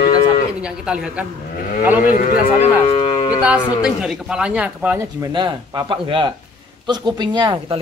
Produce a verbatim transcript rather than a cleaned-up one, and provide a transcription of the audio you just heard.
Bibitan sapi ini yang kita lihat kan. Kalau milih bibitan sapi, Mas, kita syuting dari kepalanya, kepalanya gimana? Papak enggak? Terus kupingnya kita.